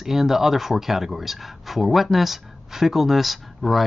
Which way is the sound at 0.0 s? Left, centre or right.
Centre.